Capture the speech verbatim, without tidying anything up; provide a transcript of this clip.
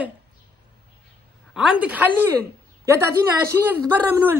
عندك حلين، يا تعطيني عشرين يا تتبرى من ولدي.